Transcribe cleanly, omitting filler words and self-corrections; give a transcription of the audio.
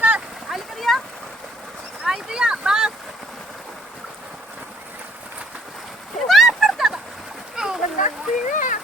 अलीकडे या. हा, इथे या बस.